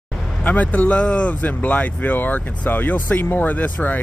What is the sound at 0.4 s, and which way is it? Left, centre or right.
Speech, left.